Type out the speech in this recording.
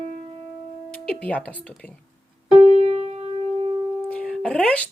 І п'ята ступінь. Решта.